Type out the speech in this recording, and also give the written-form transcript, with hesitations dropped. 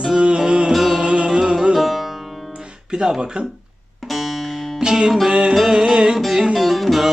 Bir daha bakın. Kimedir?